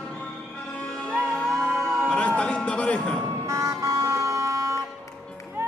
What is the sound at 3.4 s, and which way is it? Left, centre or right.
Vehicle, right.